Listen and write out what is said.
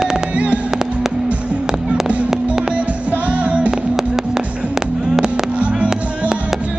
Don't make a sound. I don't know what.